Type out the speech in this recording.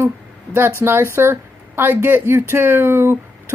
That's nicer. I get you to.